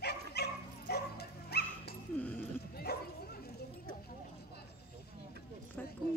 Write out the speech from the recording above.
Phải cũng.